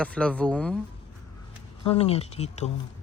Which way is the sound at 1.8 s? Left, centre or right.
Centre.